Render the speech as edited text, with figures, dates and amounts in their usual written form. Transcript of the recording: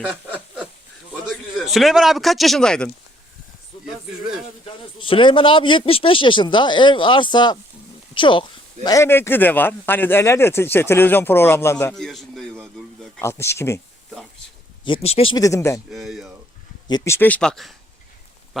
O da güzel. Süleyman abi kaç yaşındaydın? 75. Süleyman abi 75 yaşında. Ev, arsa çok. Emekli de var. Hani derler ya televizyon programlarında. 2 yaşındayım ha, dur bir dakika. 62 mi? Tabii. 75 mi dedim ben? Ya. 75 bak.